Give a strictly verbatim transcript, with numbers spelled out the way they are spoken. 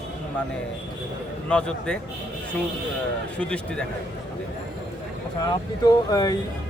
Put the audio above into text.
মানে নজর দেখ, সু সুদৃষ্টি দেখায়। আচ্ছা, আপনি তো এই।